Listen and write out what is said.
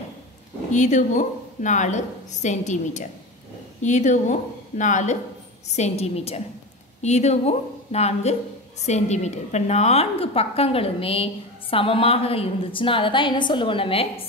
இதுவும் 4 சென்டிமீட்டர், இதுவும் 4 சென்டிமீட்டர், இதுவும் 4 சென்டிமீட்டர். இப்போ 4 பக்கங்களுமே சமமாக இருந்துச்சுன்னா அதை தான் என்ன சொல்லுவோம் நம்ம?